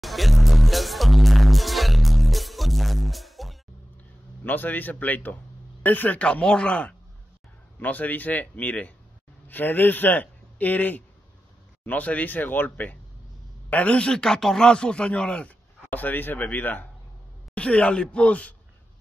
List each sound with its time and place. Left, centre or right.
0.0 s music: centre
4.5 s a man's voice: left